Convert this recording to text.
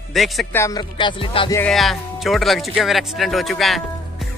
देख सकते हैं मेरे को कैसे लिटा दिया गया है, चोट लग चुकी है, मेरा एक्सीडेंट हो चुका है।